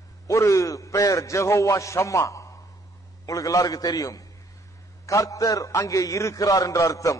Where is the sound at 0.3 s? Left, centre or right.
Left.